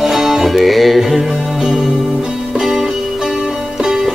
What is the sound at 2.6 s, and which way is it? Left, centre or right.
Music, centre.